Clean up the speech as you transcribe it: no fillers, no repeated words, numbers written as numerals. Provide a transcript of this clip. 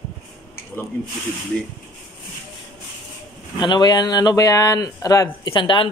Walang imposible. Ano ba yan? Ano ba yan, Rad? 100.